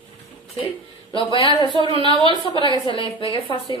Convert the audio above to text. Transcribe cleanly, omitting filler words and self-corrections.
¿Sí? Lo pueden hacer sobre una bolsa para que se les pegue fácil.